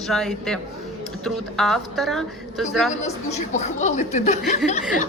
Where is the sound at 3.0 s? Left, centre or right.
Left.